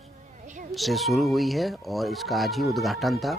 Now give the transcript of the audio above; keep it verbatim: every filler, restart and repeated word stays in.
से शुरू हुई है और इसका आज ही उद्घाटन था।